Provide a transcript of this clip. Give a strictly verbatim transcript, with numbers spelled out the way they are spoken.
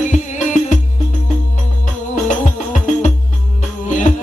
(no speech)